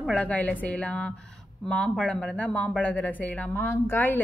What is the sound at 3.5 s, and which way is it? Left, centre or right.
Speech, left.